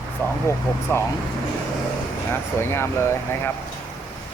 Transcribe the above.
2662นะสวยงามเลยนะครับ